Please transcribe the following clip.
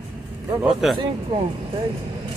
2, 4, 5, 6.